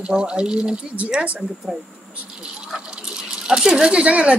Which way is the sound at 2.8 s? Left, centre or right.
Centre.